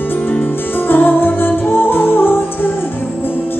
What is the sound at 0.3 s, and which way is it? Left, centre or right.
Music, left.